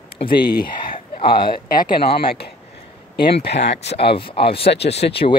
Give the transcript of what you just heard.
The economic impacts of such a situation.